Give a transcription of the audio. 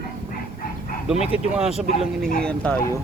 Dumikit yung aso, biglang inihian tayo.